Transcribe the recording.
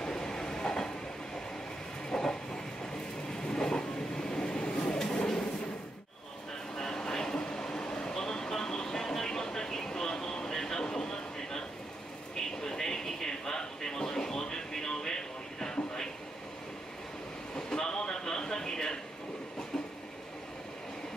この時間ご使用になりました切符はホームで着用がしています。切符定期券はお手元にご準備の上お降りください。まもなく朝日です。